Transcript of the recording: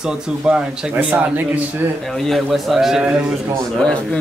602 Bar and check me out. West Side nigga shit. Hell yeah, West Side shit. What's going on? West.